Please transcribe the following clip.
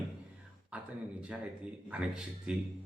అతని నిజాయితీ, అనేక శక్తి.